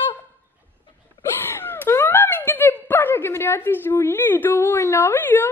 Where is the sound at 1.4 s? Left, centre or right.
Left.